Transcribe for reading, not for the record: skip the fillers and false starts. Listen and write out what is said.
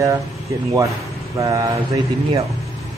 điện nguồn và dây tín hiệu.